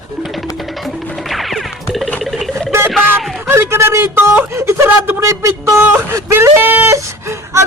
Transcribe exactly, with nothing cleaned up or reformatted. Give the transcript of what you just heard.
Bebang! Halika na rito! Isarado mo na yung pinto! Bilis!